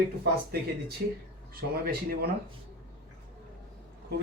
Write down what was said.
একটু ফাস্ট দেখিয়ে দিচ্ছি, সময় বেশি নেব না। খুবই।